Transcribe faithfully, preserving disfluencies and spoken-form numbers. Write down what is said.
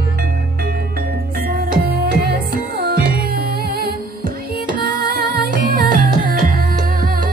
Sore-sore.